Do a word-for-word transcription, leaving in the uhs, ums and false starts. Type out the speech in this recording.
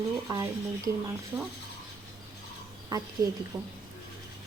আর মুরগির মাংস আটকিয়ে দিব।